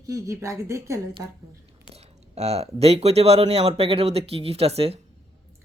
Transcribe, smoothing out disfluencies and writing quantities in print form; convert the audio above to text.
কি গিফট আগে দেখে লই তারপর। দেই কইতে পারো নি আমার প্যাকেটের মধ্যে কি গিফট আছে?